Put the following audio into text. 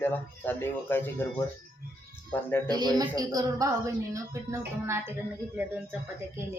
त्याला चालले उरकायची गडबड भरल्या डबे. मटकी करून भाऊ बहिणीनं पीठ नव्हतं म्हणून आत्याकडनं घेतल्या, दोन चपात्या केल्या.